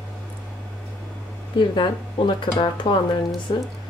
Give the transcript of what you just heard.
Birden 10'a kadar puanlarınızı.